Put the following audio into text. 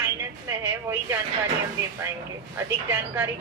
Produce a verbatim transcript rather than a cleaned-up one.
Minus में है, वही जानकारी हम दे पाएंगे, अधिक जानकारी।